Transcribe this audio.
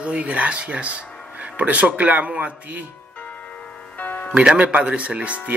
Doy gracias. Por eso clamo a ti. Mírame, Padre Celestial.